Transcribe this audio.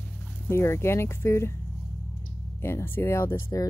The organic food. And see, they all just, they're